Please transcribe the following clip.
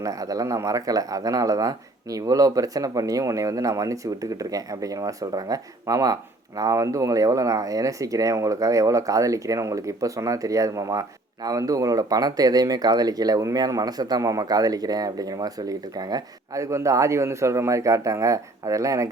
அதெல்லாம் நான் மறக்கலை. அதனால தான் நீ இவ்வளோ பிரச்சனை பண்ணியும் உன்னை வந்து நான் மன்னிச்சு விட்டுக்கிட்டு இருக்கேன் அப்படிங்கிற மாதிரி சொல்கிறாங்க. மாமா, நான் வந்து உங்களை எவ்வளோ நான் நேசிக்கிறேன், உங்களுக்காக எவ்வளோ காதலிக்கிறேன்னு உங்களுக்கு இப்போ சொன்னால் தெரியாது மாமா. நான் வந்து உங்களோட பணத்தை எதையுமே காதலிக்கலை, உண்மையான மனசை தான் மாமா காதலிக்கிறேன் அப்படிங்கிற மாதிரி சொல்லிக்கிட்டு இருக்காங்க. அதுக்கு வந்து ஆதி வந்து சொல்கிற மாதிரி காட்டாங்க. அதெல்லாம் எனக்கு.